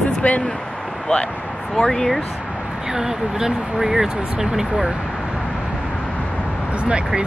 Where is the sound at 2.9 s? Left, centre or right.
Centre.